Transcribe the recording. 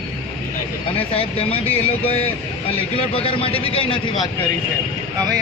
અને સાહેબ, તેમાં બી એ લોકોએ રેગ્યુલર પગાર માટે બી કંઈ નથી વાત કરી છે હવે.